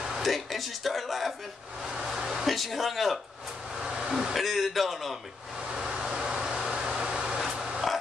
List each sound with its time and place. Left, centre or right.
0.2 s a man's voice: centre
1.9 s speech: centre
3.8 s vehicle: right
4.3 s a man's voice: centre
5.7 s vehicle: right
7.4 s a sound: centre